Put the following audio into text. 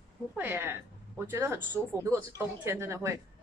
不会耶，我觉得很舒服。如果是冬天，真的会。